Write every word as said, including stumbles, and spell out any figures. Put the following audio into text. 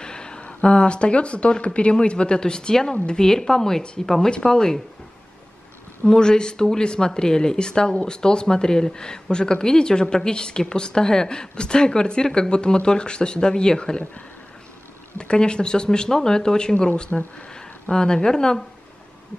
А, остается только перемыть вот эту стену, дверь помыть и помыть полы. Мы уже и стулья смотрели, и стол, стол смотрели. Уже, как видите, уже практически пустая, пустая квартира, как будто мы только что сюда въехали. Это, конечно, все смешно, но это очень грустно. А, наверное,